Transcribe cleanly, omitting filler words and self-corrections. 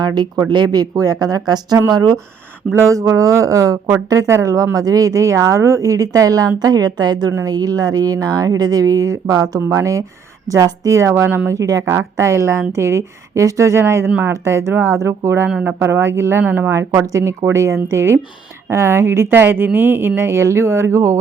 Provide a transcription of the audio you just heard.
ಮಾಡಿ ಕೊಡಲೇಬೇಕು. ಯಾಕಂದ್ರೆ ಕಸ್ಟಮರು ಬ್ಲೌಸ್ಗಳು ಕೊಟ್ಟಿರ್ತಾರಲ್ವ, ಮದುವೆ ಇದೆ, ಯಾರೂ ಹಿಡಿತಾ ಇಲ್ಲ ಅಂತ ಹೇಳ್ತಾಯಿದ್ರು ನನಗೆ. ಇಲ್ಲ ರೀ, ನಾ ಹಿಡಿದೀವಿ, ತುಂಬಾ ಜಾಸ್ತಿ ಇದಾವ, ನಮಗೆ ಹಿಡಿಯೋಕೆ ಆಗ್ತಾ ಇಲ್ಲ ಅಂಥೇಳಿ ಎಷ್ಟೋ ಜನ ಇದನ್ನು ಮಾಡ್ತಾಯಿದ್ರು. ಆದರೂ ಕೂಡ ನನ್ನ ಪರವಾಗಿಲ್ಲ, ನಾನು ಮಾಡಿಕೊಡ್ತೀನಿ ಕೊಡಿ ಅಂಥೇಳಿ ಹಿಡಿತಾ ಇದ್ದೀನಿ. ಇನ್ನು ಎಲ್ಲಿವರೆಗೂ ಹೋಗೋ.